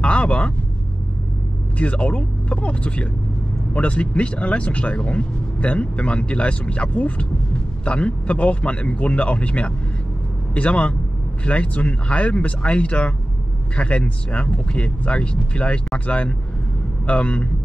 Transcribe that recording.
Aber dieses Auto verbraucht zu viel. Und das liegt nicht an der Leistungssteigerung, denn wenn man die Leistung nicht abruft, dann verbraucht man im Grunde auch nicht mehr. Ich sag mal, vielleicht so einen halben bis 1 Liter Karenz, ja, okay, sage ich, vielleicht mag sein.